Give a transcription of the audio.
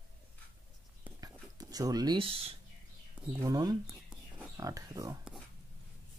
40 গুণন 18।